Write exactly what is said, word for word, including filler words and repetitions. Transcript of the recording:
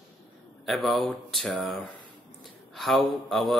About uh, how our